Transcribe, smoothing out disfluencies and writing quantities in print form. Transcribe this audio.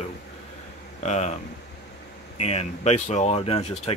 And basically all I've done is just take